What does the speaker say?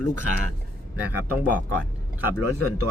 ลูกค้านะครับ ต้องบอกก่อนขับรถส่วนตัว